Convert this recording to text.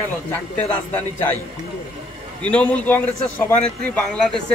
কেন চারটে রাজধানী চাই? তৃণমূল কংগ্রেসের সভানেত্রী বাংলাদেশে।